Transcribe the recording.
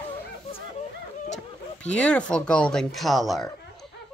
It's a beautiful golden color.